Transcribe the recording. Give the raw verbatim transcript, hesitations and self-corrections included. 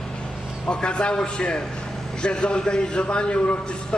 Okazało się, że zorganizowanie uroczystości